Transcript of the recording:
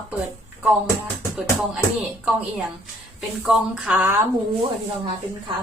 เปิดกล่องนะเปิดกล่องอันนี้กล่องเอียง เป็นกล่องขาหมูค่ะพี่น้องคะเป็นขา